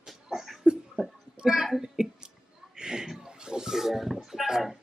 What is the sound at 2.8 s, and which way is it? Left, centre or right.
Chuckle, centre.